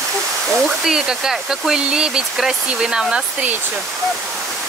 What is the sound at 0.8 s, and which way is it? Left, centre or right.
Speech, centre.